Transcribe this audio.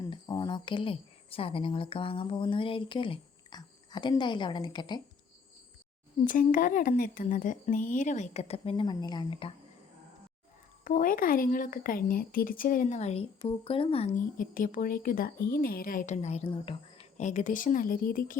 ഓണമൊക്കെ അല്ലേ, സാധനങ്ങളൊക്കെ വാങ്ങാൻ പോകുന്നവരായിരിക്കുമല്ലേ. അതെന്തായാലും അവിടെ നിൽക്കട്ടെ. ജങ്കാർ കടന്നെത്തുന്നത് നേരെ വൈക്കത്തപ്പന്റെ മണ്ണിലാണ് കേട്ടോ. പോയ കാര്യങ്ങളൊക്കെ കഴിഞ്ഞ് തിരിച്ചു വരുന്ന വഴി പൂക്കളും വാങ്ങി എത്തിയപ്പോഴേക്കും ഇതാ ഈ നേരമായിട്ടുണ്ടായിരുന്നു കേട്ടോ. ഏകദേശം നല്ല രീതിക്ക്.